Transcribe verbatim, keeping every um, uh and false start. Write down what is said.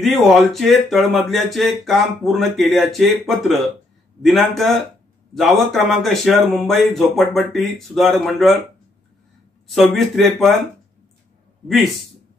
निधी हॉलचे तळमजल्याचे काम पूर्ण केल्याचे पत्र, दिनांक जावक क्रमांक शहर मुंबई, झोपडपट्टी सुधार मंडळ, सव्वीस त्रेपन्न वीस.